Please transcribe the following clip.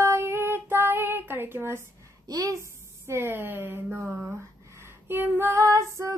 いたいからいきます。いっせーの。今す。